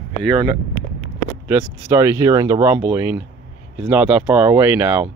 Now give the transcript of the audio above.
Just started hearing the rumbling. He's not that far away now.